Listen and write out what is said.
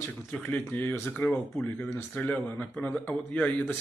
Трехлетняя, я ее закрывал пулей, когда она стреляла. А вот я ей до